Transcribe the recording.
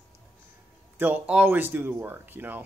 They'll always do the work, you know.